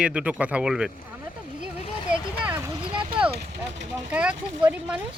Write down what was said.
দুটো কথা বলবেন। আমরা তো ভিডিও ভিডিও দেখি না, বুঝি না তো। তা বঙ্কাকা খুব গরিব মানুষ।